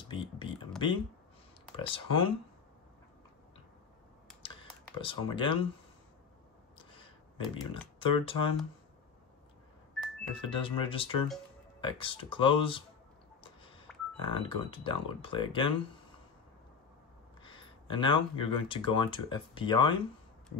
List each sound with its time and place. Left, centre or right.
0.1 s speech: centre
4.4 s typing: centre
4.9 s speech: centre
7.3 s speech: centre
10.6 s speech: centre
13.9 s telephone dialing: centre
14.2 s speech: centre
17.4 s speech: centre